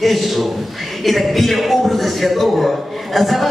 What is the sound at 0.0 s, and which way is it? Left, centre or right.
A man's voice, centre.